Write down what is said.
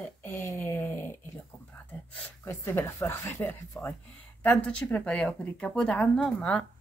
E le ho comprate. Queste ve le farò vedere poi. Tanto ci prepariamo per il Capodanno, ma.